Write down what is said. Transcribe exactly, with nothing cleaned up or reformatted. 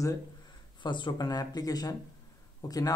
First open an application. Okay, now.